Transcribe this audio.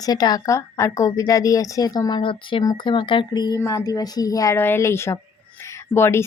টাকা, আর কবিতা দিয়েছে তোমার হচ্ছে মুখে মাখার ক্রিম, আদিবাসী হেয়ার অয়েল, এইসব বডি।